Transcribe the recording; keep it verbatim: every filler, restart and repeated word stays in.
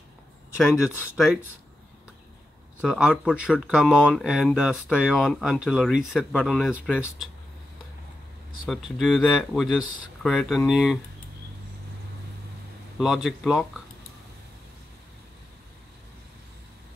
change its states. So output should come on and, uh, stay on until a reset button is pressed. So to do that, we just create a new logic block.